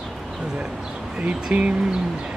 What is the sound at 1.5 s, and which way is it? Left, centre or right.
Speech, right.